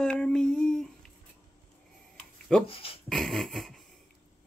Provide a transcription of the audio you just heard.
Me. Oh.